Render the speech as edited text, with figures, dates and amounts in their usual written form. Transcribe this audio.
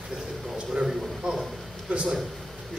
ethnic balls, whatever you want to call it. But it's like, you're